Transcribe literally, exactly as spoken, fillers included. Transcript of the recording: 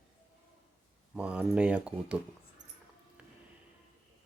మా అన్నయ్య కూతురు.